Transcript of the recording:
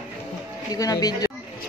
Hindi ko na video.